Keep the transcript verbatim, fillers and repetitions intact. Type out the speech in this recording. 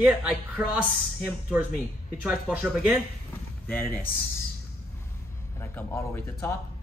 Here, I cross him towards me. He tries to push up again. There it is. And I come all the way to the top.